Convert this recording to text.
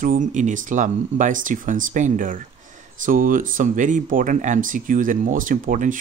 Room in a Slum by Stephen Spender. So some very important MCQs and most important